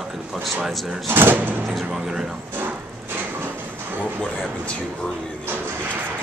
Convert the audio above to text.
Or the puck slides there. So things are going good right now. What happened to you early in the year that made you feel